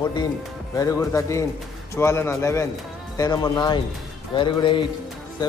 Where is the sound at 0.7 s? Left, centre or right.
Centre.